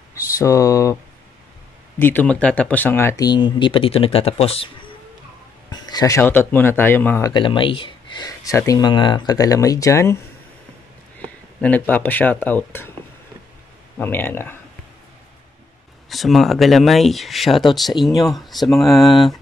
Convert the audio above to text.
So, dito magtatapos ang ating, hindi pa dito nagtatapos. Sa shoutout muna tayo mga kagalamay. Sa ating mga kagalamay dyan na nagpapa-shoutout. Mamaya na. Sa mga kagalamay, shoutout sa inyo. Sa mga